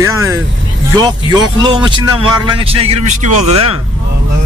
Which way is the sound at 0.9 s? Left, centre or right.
Centre.